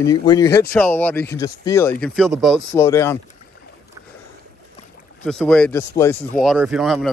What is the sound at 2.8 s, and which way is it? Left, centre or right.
Speech, centre.